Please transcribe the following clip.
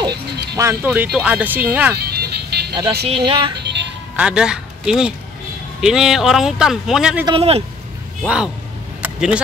Mantul, itu ada singa. Ada singa. Ada ini. Ini orang hutan, monyet nih teman-teman. Wow. Jenis